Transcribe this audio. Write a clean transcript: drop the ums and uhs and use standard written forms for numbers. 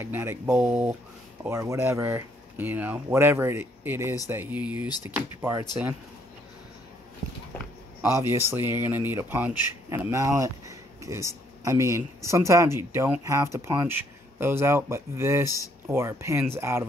Magnetic bowl or whatever, you know, whatever it is that you use to keep your parts in. Obviously, you're going to need a punch and a mallet, because, I mean, sometimes you don't have to punch those out, but this, or pins out of